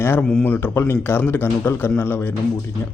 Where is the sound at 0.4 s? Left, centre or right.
Left.